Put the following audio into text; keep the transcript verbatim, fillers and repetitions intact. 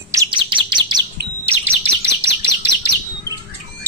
(no speech)